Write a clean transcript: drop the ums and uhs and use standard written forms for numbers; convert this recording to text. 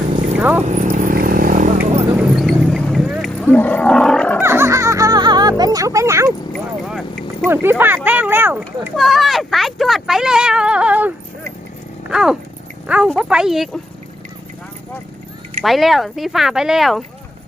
เอา เป็นหยัง เป็นหยัง พุ่นพี่ฟ้าแซงแล้ว โอ้ย สายจวดไปแล้ว เอา เอา บ่ไปอีก ไปแล้ว สีฟ้าไปแล้ว